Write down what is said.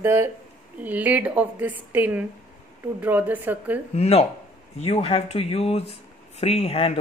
The lid of this tin to draw the circle? No, you have to use free hand.